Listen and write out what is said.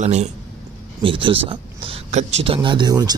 అని మీకు తెలుసా? ఖచ్చితంగా దేవుని.